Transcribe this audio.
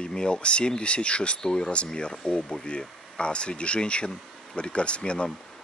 Имел 76-й размер обуви, а среди женщин рекордсменом